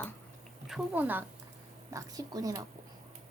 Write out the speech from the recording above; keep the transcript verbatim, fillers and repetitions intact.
초보 낚, 낚시꾼이라고.